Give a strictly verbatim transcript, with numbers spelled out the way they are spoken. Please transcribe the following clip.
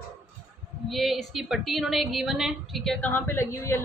ये इसकी पट्टी इन्होंने गिवन है, ठीक है, कहाँ पे लगी हुई है?